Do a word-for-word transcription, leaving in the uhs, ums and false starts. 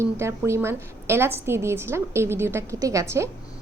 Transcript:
তিনটার পরিমাণ এলাচ দিয়ে দিয়েছিলাম, এই ভিডিওটা কেটে গেছে।